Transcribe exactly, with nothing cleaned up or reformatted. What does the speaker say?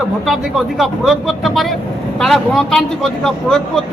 ভোটাধিকার অধিকার প্রয়োগ করতে পারে, তারা গণতান্ত্রিক অধিকার প্রয়োগ করতে।